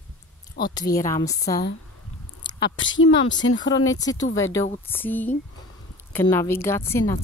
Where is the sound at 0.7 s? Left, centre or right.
Centre.